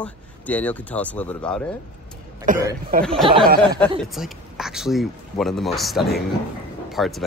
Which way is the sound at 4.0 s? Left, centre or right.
Centre.